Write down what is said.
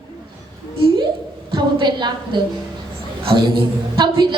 อีทำเป็นรักเลย เอาอย่างนี้ ทำผิดแล้ว